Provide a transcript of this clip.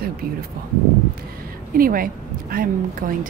So beautiful. Anyway, I'm going to